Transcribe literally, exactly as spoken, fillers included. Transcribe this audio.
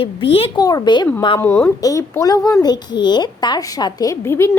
বিয়ে করবে মামুন, এই প্রলোভন দেখিয়ে তার সাথে বিভিন্ন।